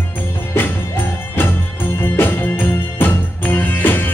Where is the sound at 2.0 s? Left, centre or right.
Left.